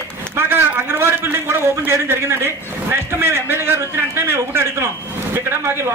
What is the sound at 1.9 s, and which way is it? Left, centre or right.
A man's voice, right.